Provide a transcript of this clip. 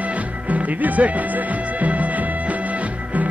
Y dice.